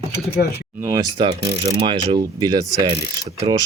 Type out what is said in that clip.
Що ти кажеш? Ну ось так, ми вже майже біля цели. Ще трошки.